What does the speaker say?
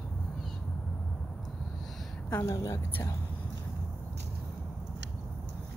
I don't know if y'all can tell.